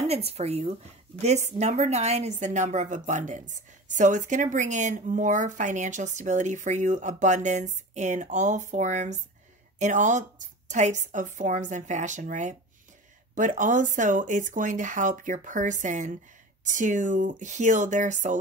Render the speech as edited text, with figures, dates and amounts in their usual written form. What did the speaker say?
Abundance for you. This number 9 is the number of abundance. So it's going to bring in more financial stability for you, abundance in all forms, in all types of forms and fashion, right? But also it's going to help your person to heal their solar